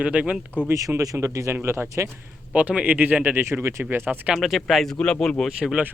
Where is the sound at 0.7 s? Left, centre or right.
Right.